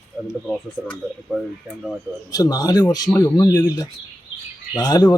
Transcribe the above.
അതിന്റെ പ്രോസസ്സറുണ്ട്. ഇപ്പോൾ വിജ്ഞാപനമായിട്ട് വരുന്നത്. പക്ഷെ 4 വർഷമായി ഒന്നും ചെയ്തില്ല. 4.